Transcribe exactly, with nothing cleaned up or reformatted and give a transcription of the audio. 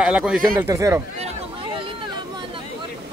La condición del tercero. Pero como es Julito, le vamos a la.